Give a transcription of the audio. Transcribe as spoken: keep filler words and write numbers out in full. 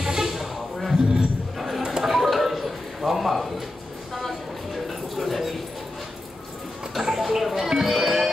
ワンマーク。